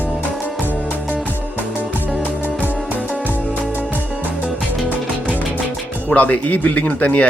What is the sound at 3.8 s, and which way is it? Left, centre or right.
Music, right.